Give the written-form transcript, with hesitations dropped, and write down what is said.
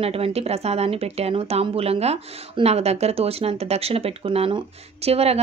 ఉన్నటువంటి ప్రసాదాన్ని పెట్టాను. తాంబూలంగా నాకు దగ్గర తోచినంత దక్షిణ పెట్టుకున్నాను. చివరగా.